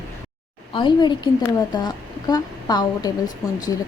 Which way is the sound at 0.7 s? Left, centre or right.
Centre.